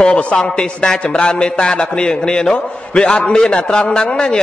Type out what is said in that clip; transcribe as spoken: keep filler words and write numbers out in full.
ប្រសង់ទេសនាចម្រើនមេត្តាដល់គ្នាគ្នានោះ វាអត់មានអាត្រង់ហ្នឹងណា។